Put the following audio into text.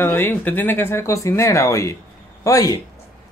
Ahí, usted tiene que ser cocinera, oye. Oye.